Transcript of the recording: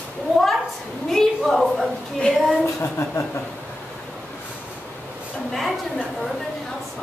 What? Meatloaf again? Imagine the urban household.